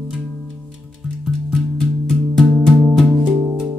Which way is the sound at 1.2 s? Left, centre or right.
Centre.